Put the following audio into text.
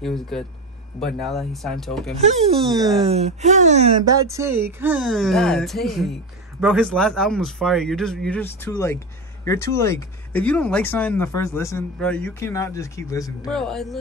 He was good. But now that he signed to Opium, bad take. Bad take. Bro, his last album was fire. You're too like, if you don't like something in the first listen, bro, you cannot just keep listening to it. Bro, I